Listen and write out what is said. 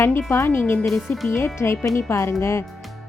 கண்டிப்பாக நீங்கள் இந்த ரெசிபியை ட்ரை பண்ணி பாருங்கள்.